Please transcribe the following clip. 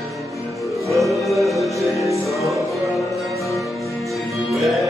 The virgins of love to.